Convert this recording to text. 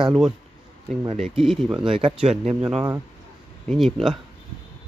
Luôn. Nhưng mà để kỹ thì mọi người cắt truyền thêm cho nó cái nhịp nữa.